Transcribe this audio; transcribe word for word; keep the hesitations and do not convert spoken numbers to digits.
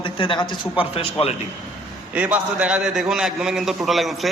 দেখতে দেখাচ্ছি super fresh quality. এই পাশে দেখা যায় দেখুন, একদমই কিন্তু টোটাল একদম ফ্রেশ।